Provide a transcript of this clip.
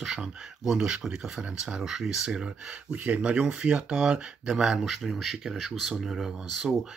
Gondoskodik a Ferencváros részéről. Úgyhogy egy nagyon fiatal, de már most nagyon sikeres úszónőről van szó.